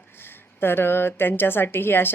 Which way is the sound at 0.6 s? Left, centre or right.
Left.